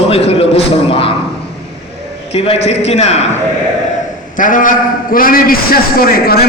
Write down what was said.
শ্রমিক হইল মুসলমান। কি ভাই, ঠিক কিনা? তারা কোরআনে বিশ্বাস করে, করে।